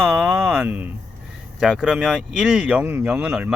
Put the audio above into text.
자, 그러면 100은 얼마?